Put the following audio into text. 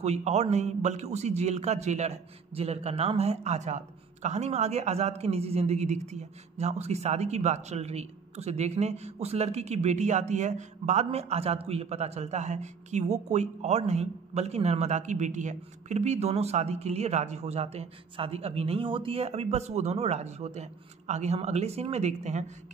कोई और नहीं बल्कि उसी जेल का जेलर है। जेलर का नाम है आज़ाद। कहानी में आगे आज़ाद की निजी ज़िंदगी दिखती है, जहां उसकी शादी की बात चल रही है। उसे देखने उस लड़की की बेटी आती है। बाद में आज़ाद को ये पता चलता है कि वो कोई और नहीं बल्कि नर्मदा की बेटी है। फिर भी दोनों शादी के लिए राजी हो जाते हैं। शादी अभी नहीं होती है, अभी बस वो दोनों राजी होते हैं। आगे हम अगले सीन में देखते हैं।